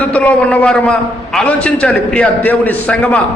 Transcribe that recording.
ఉన్నవారమా? ఆలోచించాలి ప్రియ దేవుని సంగమా.